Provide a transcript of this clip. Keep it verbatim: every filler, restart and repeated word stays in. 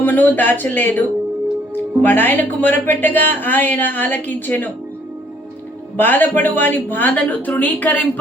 దాచలేదు. వాడాయనకు మొరపెట్టగా ఆయన ఆలకించెను. బాధపడు వాని బాధను తృణీకరింప.